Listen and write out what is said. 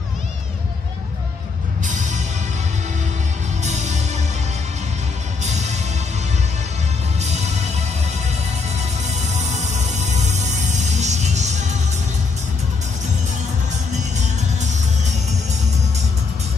(no speech)